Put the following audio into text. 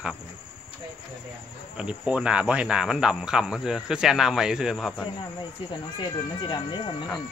ครับ ใส่เกลือแดง อันนี้โปะหน้าบ่ให้หน้ามันดำคล้ำมันซื่อ คือแช่น้ำไว้ซื่อครับตอนนี้ แช่น้ำไว้ซื่อ คันเฮาแช่โดนมันสิดำเด้ คันมัน ครับ